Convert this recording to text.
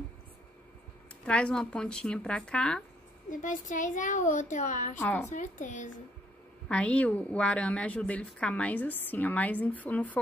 Traz uma pontinha pra cá. Depois traz a outra, eu acho, ó, com certeza. Aí, o arame ajuda ele a ficar mais assim, ó, mais no